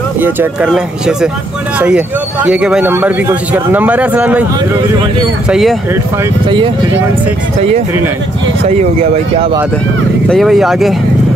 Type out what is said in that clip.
ये चेक कर लें पीछे से, सही है। ये कि भाई नंबर भी कोशिश करते, नंबर है अरसलान भाई? 0312। सही है। 85। सही है। 316। सही है। 39। सही हो गया भाई, क्या बात है। सही है भाई। आगे।